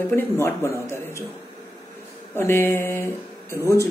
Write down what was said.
પણ એક નોટ બનાવતા રહેજો અને રોજ.